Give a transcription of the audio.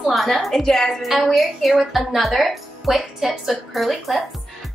Lana and Jasmine, and we're here with another quick tips with Pearly Clips.